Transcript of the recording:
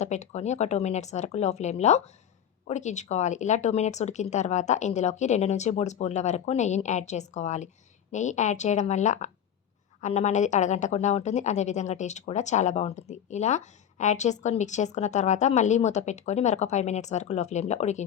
పెట్టుకొని ఒక 2 మినిట్స్ వరకు లో ఫ్లేమ్లో ఉడికించుకోవాలి. ఇలా 2 మినిట్స్ ఉడికిన తర్వాత ఇందులోకి 2 నుంచి 3 స్పూన్ల వరకు నెయ్యిని యాడ్ చేసుకోవాలి. నెయ్యి యాడ్ చేయడం వల్ల అన్నం అనేది అడగంటకుండా ఉంటుంది. అదేవిధంగా టేస్ట్ కూడా చాలా బాగుంటుంది. ఇలా యాడ్ చేసుకొని మిక్స్ చేసుకున్న తర్వాత మళ్ళీ మూత పెట్టుకొని మరొక 5 మినిట్స్ వరకు లో ఫ్లేమ్లో ఉడికించుకోవాలి.